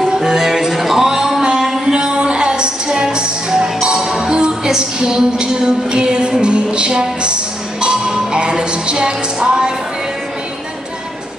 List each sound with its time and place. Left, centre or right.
0.1 s music: centre
1.9 s a sound: centre
2.2 s music: right